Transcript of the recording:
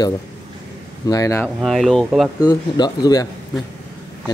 Rồi. Ngày nào cũng hai lô, các bác cứ đợi giúp em nhé.